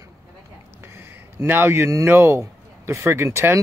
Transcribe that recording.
Now you know the friggin' 10.